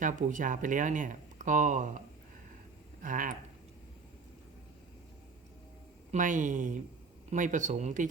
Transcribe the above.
ถ้าบูชาไปแล้วเนี่ยก็ หาก ไม่ประสงค์ที่